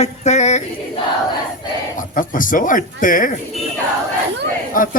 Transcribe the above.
वाटतंय? आता कसं वाटतंय आता?